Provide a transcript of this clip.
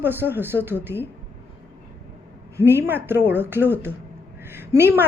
बसं हसत होती. मी मात्र ओळखलं होतं. मी.